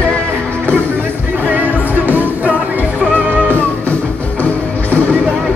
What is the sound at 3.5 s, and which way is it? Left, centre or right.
Music, left.